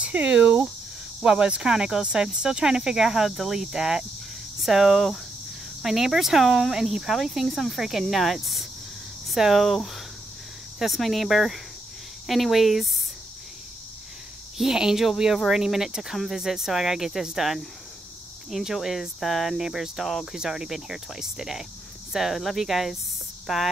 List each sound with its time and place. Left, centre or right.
0.0 s a sound: right
1.2 s speech: centre
10.8 s speech: centre
14.6 s speech: centre